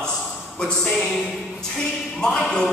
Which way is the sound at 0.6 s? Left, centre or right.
Centre.